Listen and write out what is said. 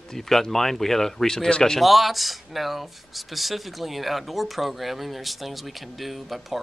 you've got in mind? We had a recent discussion. We have lots now, specifically in outdoor programming. There's things we can do by